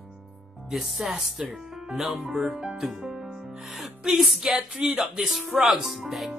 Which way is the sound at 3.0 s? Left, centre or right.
Centre.